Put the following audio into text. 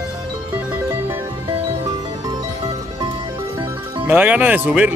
Me da ganas de subir.